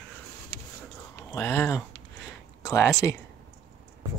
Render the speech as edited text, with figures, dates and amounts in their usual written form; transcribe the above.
Wow. Classy.